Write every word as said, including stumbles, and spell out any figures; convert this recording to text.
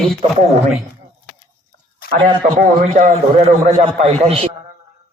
ही तपोभूमी आणि या तपोभूमीच्या ढोऱ्या डोंगराच्या पायथ्याशी.